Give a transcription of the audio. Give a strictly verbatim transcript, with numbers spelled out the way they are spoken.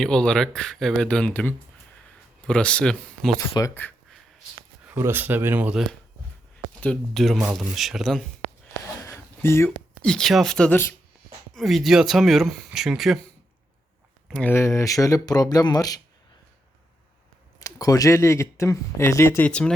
Olarak eve döndüm. Burası mutfak. Burası da benim oda. Dürüm aldım dışarıdan. Bir iki haftadır video atamıyorum. Çünkü eee, şöyle problem var. Kocaeli'ye gittim. Ehliyet eğitimine.